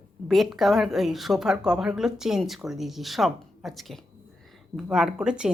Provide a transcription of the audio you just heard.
Bed cover, এই সোফার কভারগুলো change করে দিয়েছি সব আজকে বার করে চেঞ্জ।